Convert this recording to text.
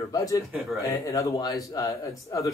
Budget, Right. And otherwise, other.